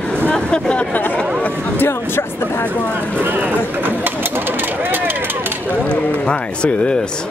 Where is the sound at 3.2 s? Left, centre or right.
Right.